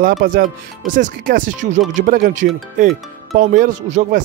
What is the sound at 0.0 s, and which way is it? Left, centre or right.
Speech, right.